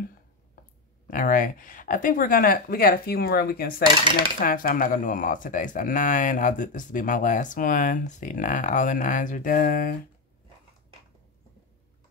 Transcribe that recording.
All right. I think we got a few more we can save for next time, so I'm not going to do them all today. So 9, I'll do this will be my last one. Let's see, 9, all the nines are done.